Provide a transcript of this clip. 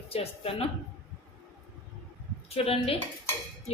చేస్తాను. చూడండి.